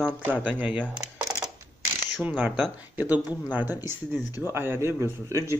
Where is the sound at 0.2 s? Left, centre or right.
Right.